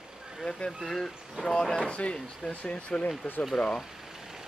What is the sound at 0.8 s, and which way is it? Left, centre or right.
Speech, centre.